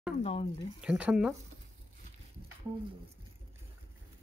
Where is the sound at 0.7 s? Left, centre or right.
Centre.